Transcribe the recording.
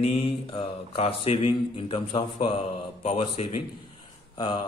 Cost saving in terms of power saving.